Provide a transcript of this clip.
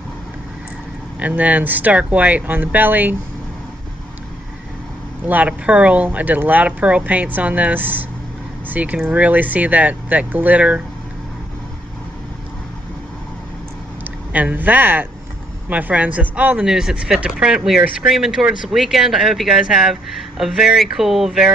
And then stark white on the belly. A lot of pearl. I did a lot of pearl paints on this, so you can really see that glitter. And that, my friends, is all the news that's fit to print. We are screaming towards the weekend. I hope you guys have a very cool, very